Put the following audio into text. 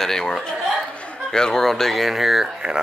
That anywhere else. Guys, we're gonna dig in here, and